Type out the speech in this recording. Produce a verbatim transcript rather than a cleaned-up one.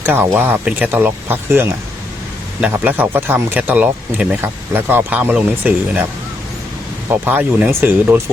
กล่าวว่าเป็นแคตตาล็อกพระเครื่องอะนะครับ แล้วเขาก็ทำแคตตาล็อกเห็นไหมครับ แล้วก็เอาพระมาลงหนังสือนะครับ พอพระอยู่หนังสือโดน